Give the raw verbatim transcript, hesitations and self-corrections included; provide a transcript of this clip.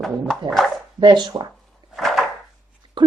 Spróbujmy teraz. Weszła.